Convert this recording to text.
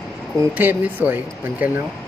กรุงเทพนี่สวยเหมือนกันเนาะ